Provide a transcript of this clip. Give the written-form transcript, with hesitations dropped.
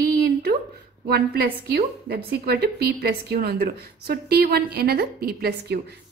Into 1 plus Q, that's equal to P plus கியூன்னு வந்துடும். So T1 என்னது? P plus Q.